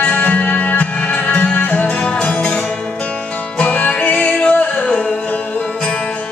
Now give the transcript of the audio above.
What it was.